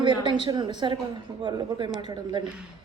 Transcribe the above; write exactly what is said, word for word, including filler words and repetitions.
వేరే టెన్షన్ ఉండే. సరే పద, లోపలికి పోయి మాట్లాడదాం.